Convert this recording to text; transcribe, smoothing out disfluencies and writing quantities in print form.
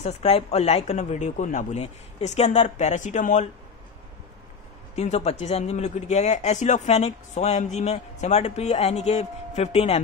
Subscribe और like करना video को ना भूलें। इसके अंदर पैरासीटामोल 325 mg में लिक्विड किया गया, एसिलोफेनिक 100 mg में, सेमाटिपी यानी कि 15 mg।